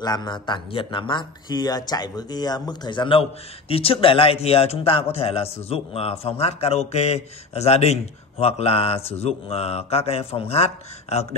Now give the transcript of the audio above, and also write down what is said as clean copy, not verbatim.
Làm tản nhiệt làm mát khi chạy với cái mức thời gian lâu. Thì chiếc đẩy này thì chúng ta có thể là sử dụng phòng hát karaoke gia đình hoặc là sử dụng các cái phòng hát.